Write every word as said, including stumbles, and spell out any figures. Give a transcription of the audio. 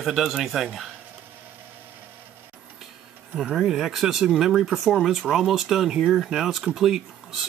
If it does anything. All right, accessing memory performance. We're almost done here. Now it's complete. Let's